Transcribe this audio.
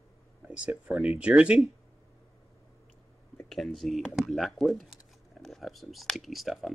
Nice hit for New Jersey. Mackenzie Blackwood. And we'll have some sticky stuff on